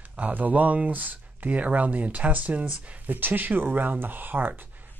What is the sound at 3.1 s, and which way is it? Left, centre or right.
Speech, right.